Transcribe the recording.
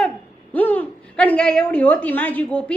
कणग्या एवढी होती माझी गोपी.